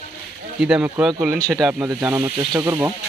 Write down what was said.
কী দামে ক্রয় করলেন সেটা আপনাদের জানানোর চেষ্টা করব।